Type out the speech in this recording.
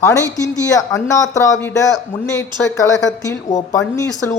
அனைத்திந்திய அண்ணா திராவிட முன்னேற்ற கழகத்தில் ஓ. பன்னீர்செல்வம்.